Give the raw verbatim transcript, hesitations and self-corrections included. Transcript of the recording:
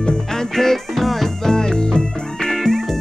And take my advice.